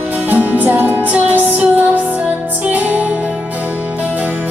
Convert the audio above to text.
혼자 어쩔 수 없었지.